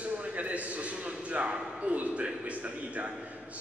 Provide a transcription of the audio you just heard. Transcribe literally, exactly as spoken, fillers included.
Persone che adesso sono già oltre questa vita.